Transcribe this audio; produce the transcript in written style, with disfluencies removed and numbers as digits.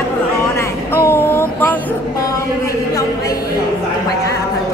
ល្អដែរ អូបង បងខ្ញុំអីបាច់អត់ត្រូវ។